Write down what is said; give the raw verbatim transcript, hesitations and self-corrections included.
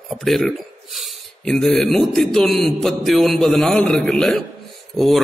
அப்படியே இருக்கட்டும். இந்த நூத்தி தொ முப்பத்தி ஒன்பது நாள் இருக்குல்ல, ஒவ்வொரு.